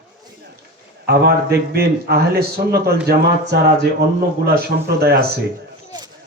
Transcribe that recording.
আবার দেখবেন আহলে সুন্নাত ওয়াল জামাত ছাড়া যে অন্যগুলা সম্প্রদায় আছে,